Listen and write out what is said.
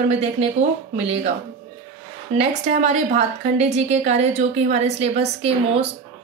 में देखने को मिलेगा। नेक्स्ट है हमारे भातखंडे जी के कार्य, जो कि हमारे सिलेबस के मोस्ट